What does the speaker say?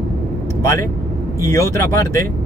¿Vale? Y otra parte.